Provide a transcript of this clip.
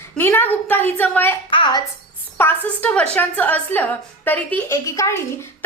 नीना गुप्ता हिचं वय आज 65 वर्षांचं असलं तरी ती एकेकाळी.